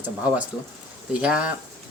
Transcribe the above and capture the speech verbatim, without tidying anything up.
भाव असतो. तर ह्या.